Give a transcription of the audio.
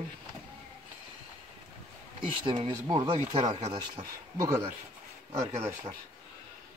İşlemimiz burada biter arkadaşlar. Bu kadar arkadaşlar.